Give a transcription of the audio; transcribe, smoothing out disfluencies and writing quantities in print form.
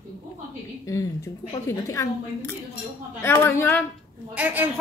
Trứng cút kho thịt. Ừ, trứng cút kho thịt nó thích ăn. Em ơi nhá. Em.